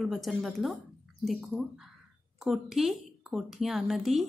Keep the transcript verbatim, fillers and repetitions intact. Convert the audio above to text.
वचन बदलो। देखो, कोठी कोठियाँ, नदी।